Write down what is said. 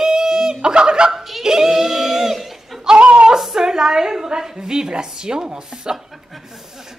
Encore, encore. Oh, cela est vrai. Vive la science.